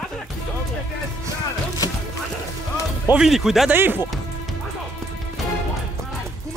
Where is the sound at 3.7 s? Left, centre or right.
Right.